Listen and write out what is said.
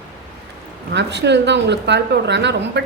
Optional தான் உங்களுக்கு பால் powder, ஆனால் ரொம்ப.